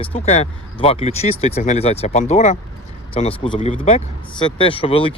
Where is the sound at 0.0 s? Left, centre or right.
Centre.